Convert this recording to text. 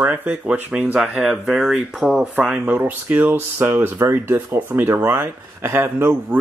Which means I have very poor fine motor skills, so it's very difficult for me to write. I have no